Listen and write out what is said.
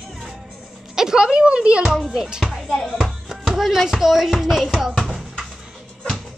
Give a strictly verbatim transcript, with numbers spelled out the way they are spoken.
It probably won't be a long vid. Right, get it in. Because my storage is nearly full.